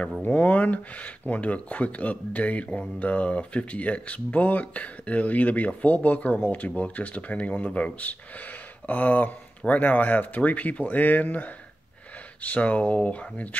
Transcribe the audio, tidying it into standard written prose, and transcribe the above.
Everyone, I want to do a quick update on the 50x book. It'll either be a full book or a multi-book, just depending on the votes. Right now I have 3 people in, so I need to